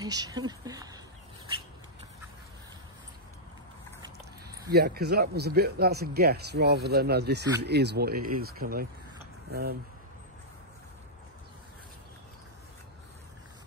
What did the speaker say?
Yeah, because that was a bit, that's a guess rather than this is what it is kind of thing.